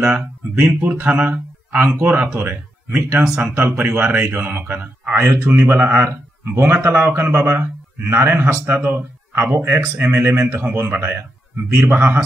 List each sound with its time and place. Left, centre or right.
0.0 s speech: centre
0.6 s a man's voice: right
8.6 s a man's voice: right